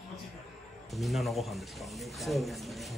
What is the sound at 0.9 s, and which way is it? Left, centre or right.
Speech, centre.